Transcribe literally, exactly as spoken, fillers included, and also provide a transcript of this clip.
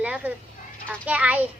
แล้วก็คือเอ่อแก้ไอ